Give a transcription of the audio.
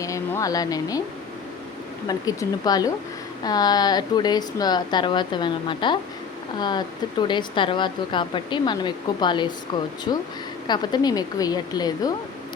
ఏమో అలానే మనకి జున్ను పాలు 2 డేస్ తర్వాత అనమాట. 2 డేస్ తర్వాత కాబట్టి మనం ఎక్కువ పాలు వేసుకోవచ్చు. కాకపోతే మేము ఎక్కువ వేయట్లేదు.